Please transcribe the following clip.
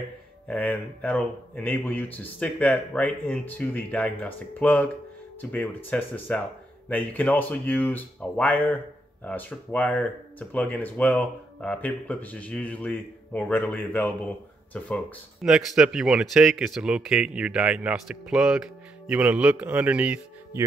And that'll enable you to stick that right into the diagnostic plug to be able to test this out. Now you can also use a wire, strip wire to plug in as well. Paperclip is just usually more readily available to folks. Next step you want to take is to locate your diagnostic plug. You want to look underneath your